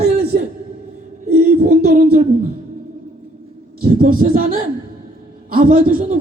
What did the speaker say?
গেছে, এই ফোন ধরন যাবো না। কি করছে জানেন? আবার তো শুধু।